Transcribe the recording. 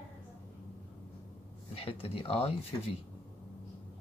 الحتة دي I في V.